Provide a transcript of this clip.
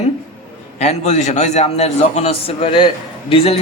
Hand position, ওই যে আপনার যখন হচ্ছে পারে ডিজেল।